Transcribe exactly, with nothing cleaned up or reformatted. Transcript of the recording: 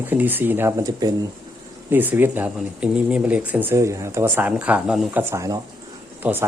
ขึ้น DC นะครับ มันจะเป็น reed switch นะครับตรงนี้เป็นมีมีแม่เหล็กเซนเซอร์อยู่นะครับแต่ว่าสายมันขาดเนาะหนูกัดสายเนาะ ต่อสาย